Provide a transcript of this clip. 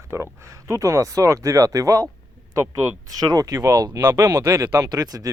Тут у нас 49-й вал, тобто широкий вал, на Б-моделі там 39.